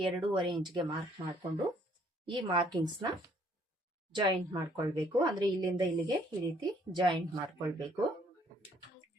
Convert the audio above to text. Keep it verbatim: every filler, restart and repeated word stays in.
ಎರಡೂವರೆ ಇಂಚ್ಗೆ ಮಾರ್ಕ್ ಮಾಡಿಕೊಂಡು ಈ ಮಾರ್ಕಿಂಗ್ಸ್ನ ಜಾಯಿಂಟ್ ಮಾಡ್ಕೊಳ್ಬೇಕು. ಅಂದರೆ ಇಲ್ಲಿಂದ ಇಲ್ಲಿಗೆ ಈ ರೀತಿ ಜಾಯಿಂಟ್ ಮಾಡ್ಕೊಳ್ಬೇಕು.